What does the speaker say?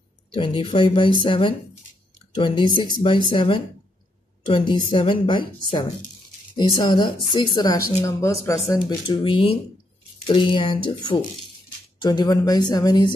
25 by 7, 26 by 7, 27 by 7. These are the 6 rational numbers present between 3 and 4. 21 by 7 is